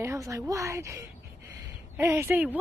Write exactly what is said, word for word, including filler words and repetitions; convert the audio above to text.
And I was like, what? And I say, what?